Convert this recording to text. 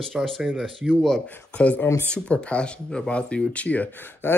Start saying that's you up, because I'm super passionate about the Uchiha. That